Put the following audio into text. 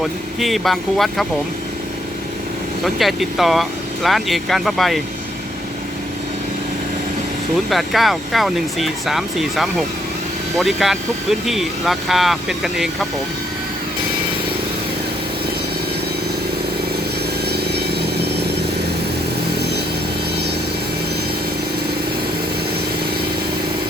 นที่บางคูวัดครับผม สนใจติดต่อร้านเอกการผ้าใบ 0899143436 บริการทุกพื้นที่ราคาเป็นกันเองครับผม